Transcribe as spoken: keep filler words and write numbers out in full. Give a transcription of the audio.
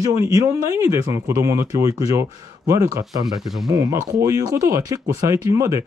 常にいろんな意味でその子供の教育上悪かったんだけども、まあこういうことが結構最近まで。